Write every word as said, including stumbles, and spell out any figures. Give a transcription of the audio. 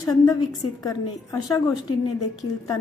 छंद विकसित करणे अशा गोष्टींनी देखील.